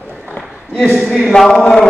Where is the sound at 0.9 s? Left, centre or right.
Centre.